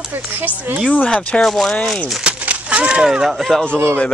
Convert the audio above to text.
For Christmas. You have terrible aim. Okay, that was a little bit better.